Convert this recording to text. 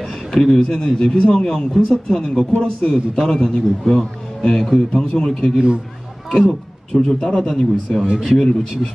그리고 요새는 이제 휘성 형 콘서트 하는 거 코러스도 따라다니고 있고요. 예, 그 방송을 계기로 계속 졸졸 따라다니고 있어요. 예, 기회를 놓치고.